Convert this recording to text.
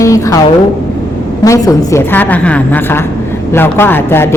เขา ไม่สูญเสียธาตุอาหารนะคะ เราก็อาจจะ